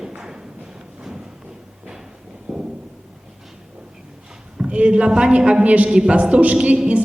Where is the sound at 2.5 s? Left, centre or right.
Right.